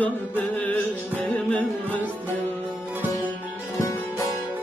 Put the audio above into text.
Dilê min westiya.